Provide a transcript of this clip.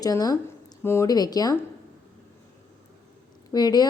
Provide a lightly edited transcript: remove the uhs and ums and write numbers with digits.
ഒന്ന് മൂടി വയ്ക്കാം. വീഡിയോ.